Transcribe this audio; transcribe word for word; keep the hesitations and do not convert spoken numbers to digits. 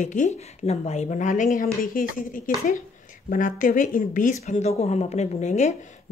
की लंबाई बना लेंगे हम। देखिए इसी तरीके से बनाते हुए इन बीस फंदों को हम अपने बुनेंगे।